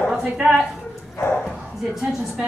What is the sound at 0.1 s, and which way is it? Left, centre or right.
Speech, centre.